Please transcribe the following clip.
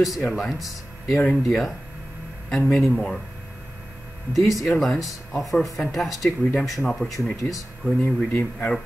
Airlines, Air India, and many more. These airlines offer fantastic redemption opportunities when you redeem.